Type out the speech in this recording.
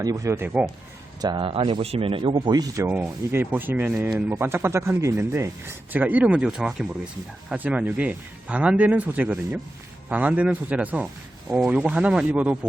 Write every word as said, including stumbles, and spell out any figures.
입으셔도 되고, 자, 안에 보시면은 요거 보이시죠? 이게 보시면은 뭐 반짝반짝한 게 있는데 제가 이름은 지금 정확히 모르겠습니다. 하지만 이게 방한되는 소재거든요. 방한되는 소재라서 어, 요거 하나만 입어도